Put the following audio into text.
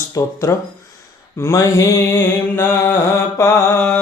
સ્તોત્ર. મહિમ્ન.